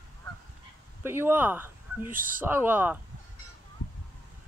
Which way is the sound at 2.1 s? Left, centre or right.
Right.